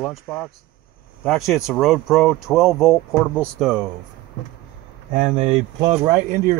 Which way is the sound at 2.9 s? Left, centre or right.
Centre.